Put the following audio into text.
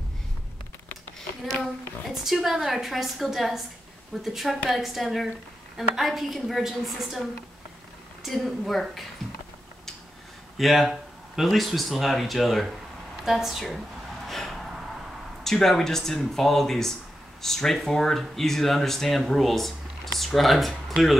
You know, it's too bad that our tricycle desk with the truck bed extender and the IP convergence system didn't work. Yeah, but at least we still have each other. That's true. Too bad we just didn't follow these straightforward, easy to understand rules described clearly.